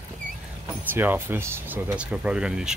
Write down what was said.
It's the office, so that's probably going to be.